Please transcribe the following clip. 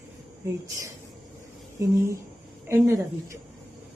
Weight, ಇನಿ ಎಣ್ಣೆದ beach.